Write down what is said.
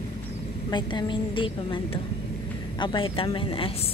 Vitamin D pa man to. O vitamin S.